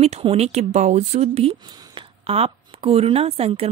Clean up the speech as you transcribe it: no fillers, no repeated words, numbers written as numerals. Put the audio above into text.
होने के बावजूद भी आप कोरोना संक्रमण।